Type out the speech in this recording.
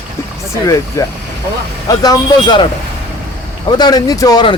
വെച്ച ആ സംഭവം സാറാട്ടോ. അപ്പൊ ഇതാണ് ഇനി ചോറാണ്.